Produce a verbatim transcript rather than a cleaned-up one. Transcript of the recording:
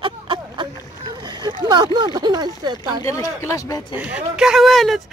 ماما الله الشيطان. ندير لك كلاش باتي. كحوالت.